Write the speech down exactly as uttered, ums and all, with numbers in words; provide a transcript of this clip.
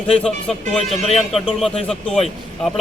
થઈ શકતું હોય, ચંદ્રયાન કંટ્રોલમાં થઈ શકતું હોય, આપણા.